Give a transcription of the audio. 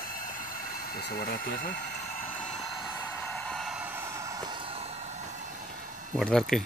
¿Vas a guardar tú esa? ¿Guardar qué?